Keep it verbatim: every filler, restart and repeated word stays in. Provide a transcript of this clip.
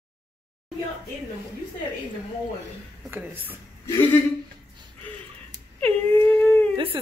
In the, you said in the morning. Look at this. This is.